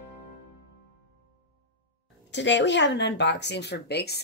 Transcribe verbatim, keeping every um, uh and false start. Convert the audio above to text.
Today we have an unboxing for Big